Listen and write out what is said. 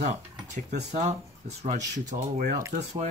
Out. Take this out. This rod shoots all the way out this way.